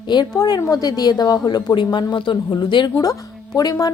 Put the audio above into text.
এরপর এর মধ্যে দিয়ে দেওয়া হলো পরিমাণ মতন হলুদের গুঁড়ো, পরিমাণ।